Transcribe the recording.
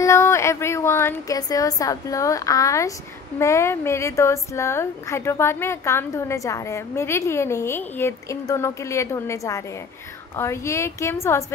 Hello everyone, कैसे हो सब लोग। आज मैं मेरे दोस्त लोग हैदराबाद में काम ढूंढने जा रहे हैं। मेरे लिए नहीं, ये इन दोनों के लिए ढूंढने जा रहे हैं। और ये किम्स हॉस्पिटल।